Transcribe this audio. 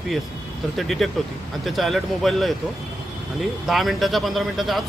GPS, तर ते detect होती आणि त्याचा अलर्ट मोबाईलला येतो आणि 10 मिनिटाच्या 15 मिनिटाच्या आत.